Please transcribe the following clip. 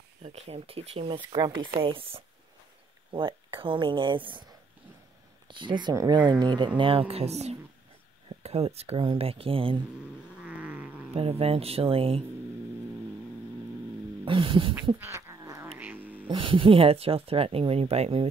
Okay, I'm teaching Miss Grumpyface what combing is. She doesn't really need it now because her coat's growing back in. But eventually... Yeah, it's real threatening when you bite me with